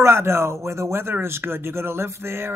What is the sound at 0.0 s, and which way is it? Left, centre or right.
Speech, right.